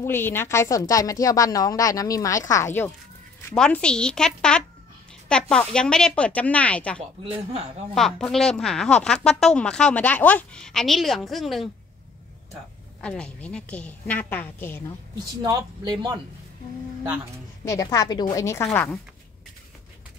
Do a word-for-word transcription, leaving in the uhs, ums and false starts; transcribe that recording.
บุรีนะ ใครสนใจมาเที่ยวบ้านน้องได้นะ มีไม้ขายอยู่ บอนสีแคคตัส แต่เปาะยังไม่ได้เปิดจำหน่ายจ้ะ เปาะเพิ่งเริ่มหาเข้ามา เปาะเพิ่งเริ่มหาหอพักป้าตุ้มมาเข้ามาได้ โอ๊ย อันนี้เหลืองครึ่งหนึ่ง ครับ อะไรไว้นะแก หน้าตาแกเนาะ อิชินอฟเลมอนด่าง เนี่ยเดี๋ยวพาไปดูไอ้นี้ข้างหลัง